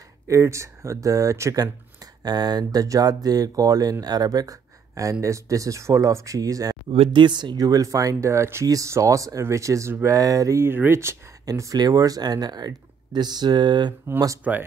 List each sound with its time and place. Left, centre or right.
0.3 s speech: right
2.2 s speech: right
7.2 s speech: right
8.6 s speech: right
10.6 s speech: right
11.5 s speech: right
14.5 s speech: centre